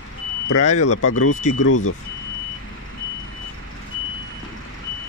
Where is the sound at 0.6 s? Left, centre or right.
Centre.